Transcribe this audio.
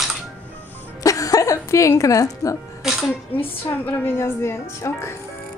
Piękne. No. Jestem mistrzem robienia zdjęć. Ok.